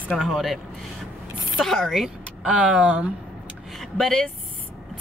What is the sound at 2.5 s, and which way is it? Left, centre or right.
Speech, right.